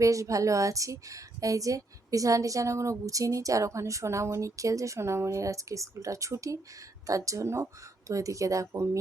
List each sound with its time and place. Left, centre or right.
0.0 s a woman's voice: right
8.7 s speech: right